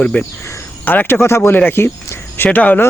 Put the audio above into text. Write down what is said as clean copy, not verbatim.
করবেন। আর একটা কথা বলে রাখি, সেটা হলো।